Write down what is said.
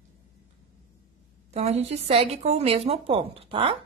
Então, a gente segue com o mesmo ponto, tá?